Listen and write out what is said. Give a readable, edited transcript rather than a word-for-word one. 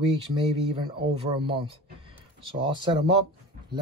Weeks, maybe even over a month. So I'll set them up.